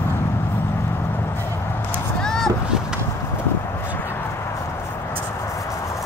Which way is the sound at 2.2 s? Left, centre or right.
Centre.